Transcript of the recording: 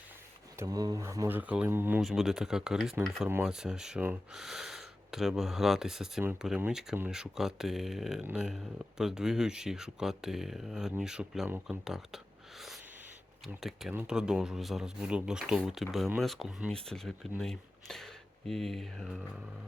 Тому, може, комусь буде така корисна інформація, що треба гратися з цими перемичками, шукати, не передвигаючи їх, шукати гарнішу пляму контакту. Таке. Ну, продовжую. Зараз буду облаштовувати БМС-ку, місце для під неї. І